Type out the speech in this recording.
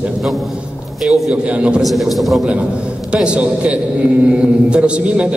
No? È ovvio che hanno presente questo problema. Penso che verosimilmente.